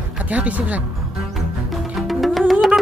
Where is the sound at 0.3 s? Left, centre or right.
Right.